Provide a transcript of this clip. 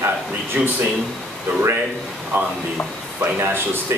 At reducing the red on the financial statement.